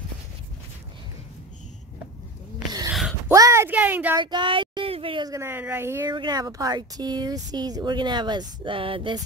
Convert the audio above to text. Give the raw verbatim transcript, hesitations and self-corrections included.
Well, it's getting dark, guys. This video is gonna end right here. We're gonna have a part two. Season. We're gonna have a uh, this.